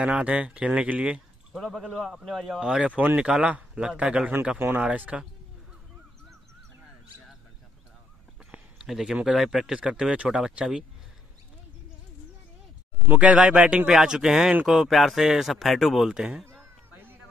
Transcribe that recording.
तैनात है खेलने के लिए। और ये फ़ोन निकाला, लगता है गर्लफ्रेंड का फ़ोन आ रहा है इसका। ये देखिए मुकेश भाई प्रैक्टिस करते हुए, छोटा बच्चा भी। मुकेश भाई बैटिंग पे आ चुके हैं, इनको प्यार से सब फैटू बोलते हैं।